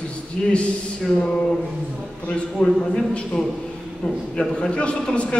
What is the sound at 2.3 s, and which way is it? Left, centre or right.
A man's voice, centre.